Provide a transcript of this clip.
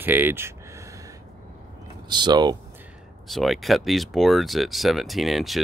cage. So I cut these boards at 17 inches.